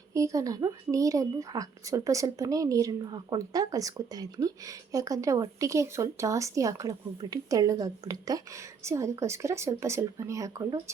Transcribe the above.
ಈಗ ನಾನು ನೀರನ್ನು ಹಾಕಿ ಸ್ವಲ್ಪ ಸ್ವಲ್ಪನೇ ನೀರನ್ನು ಹಾಕ್ಕೊಳ್ತಾ ಕಲಿಸ್ಕೊತಾ ಇದ್ದೀನಿ. ಯಾಕಂದರೆ ಒಟ್ಟಿಗೆ ಸ್ವಲ್ಪ ಜಾಸ್ತಿ ಹಾಕೊಳ್ಳೋಕೆ ಹೋಗ್ಬಿಟ್ಟು ತೆಳ್ಳಗಾಗ್ಬಿಡುತ್ತೆ. ಸೊ ಅದಕ್ಕೋಸ್ಕರ ಸ್ವಲ್ಪ ಸ್ವಲ್ಪನೇ ಹಾಕ್ಕೊಂಡು.